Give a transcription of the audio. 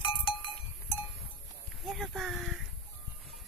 Merhaba.